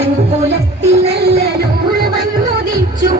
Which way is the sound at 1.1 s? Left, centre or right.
Right.